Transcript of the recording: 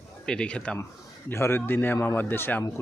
পেরে খেতাম। ঝড়ের দিনে মামার দেশে আম।